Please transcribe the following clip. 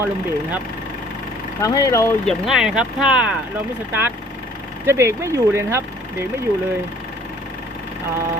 ลมเบรกนะครับ ทำให้เราเหยียบง่ายนะครับ ถ้าเราไม่สตาร์ท จะเบรกไม่อยู่เลยนะครับ เบรกไม่อยู่เลย